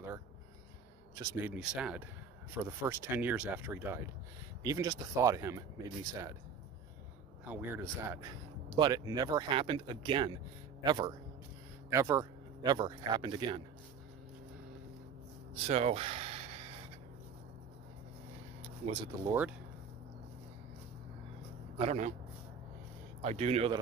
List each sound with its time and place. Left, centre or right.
1.1 s speech: centre
7.4 s speech: centre
15.5 s a sound: right
18.9 s speech: centre
21.7 s speech: right
23.2 s speech: right